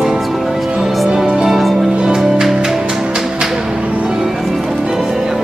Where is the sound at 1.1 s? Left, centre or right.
Centre.